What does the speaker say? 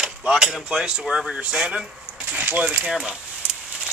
Lock it in place to wherever you're standing to deploy the camera.